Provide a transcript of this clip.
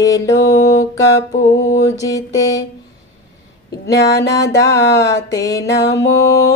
ಲೋಕಪೂಜಿತೆ ಜ್ಞಾನದಾತೆ ನಮೋ.